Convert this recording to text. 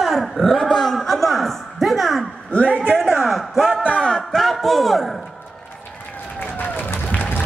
Rebang Emas dengan Legenda Kota Kapur.